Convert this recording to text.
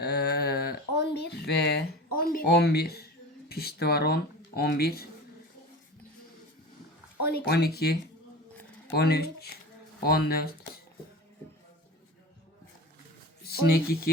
11. Ve 11. 11. Pişti var 10, 11, 12. 12, 13, 14, Sinek 2.